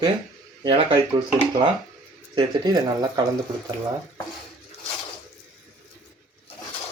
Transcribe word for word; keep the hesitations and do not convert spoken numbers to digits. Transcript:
ஏலக்காய் தூள் சேர்த்துக்கலாம். சேர்த்துட்டு இதை நல்லா கலந்து கொடுத்துடலாம்.